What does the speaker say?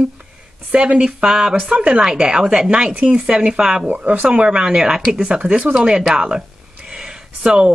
1975 or something like that. I was at 1975 or somewhere around there, and I picked this up because this was only $1. So